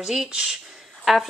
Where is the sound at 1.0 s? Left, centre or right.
Centre.